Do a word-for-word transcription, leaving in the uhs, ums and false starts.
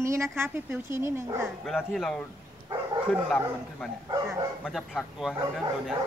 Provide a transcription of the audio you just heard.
นี้นะคะ พี่ปิวชี้นิดนึงค่ะ เวลาที่เราขึ้นลำมันขึ้นมาเนี่ย ค่ะ มันจะผลักตัว handle ตัวเนี้ย